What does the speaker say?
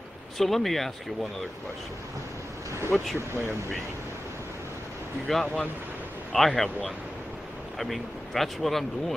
So let me ask you one other question. What's your plan B? You got one? I have one. I mean, that's what I'm doing.